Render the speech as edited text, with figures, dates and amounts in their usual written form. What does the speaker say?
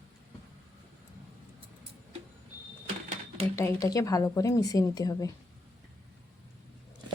এটাকে ভালো করে মিশিয়ে নিতে হবে।